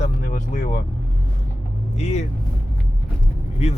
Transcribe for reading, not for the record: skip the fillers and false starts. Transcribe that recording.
Там неважливо. І він.